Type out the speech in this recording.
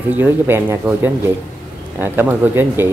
Phía dưới giúp em nha cô chú anh chị. Cảm ơn cô chú anh chị.